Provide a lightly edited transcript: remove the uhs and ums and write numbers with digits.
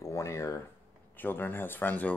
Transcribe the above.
One of your children has friends over.